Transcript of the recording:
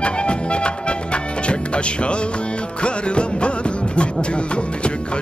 Çek aşağı yukarı lambanın fitilini çek.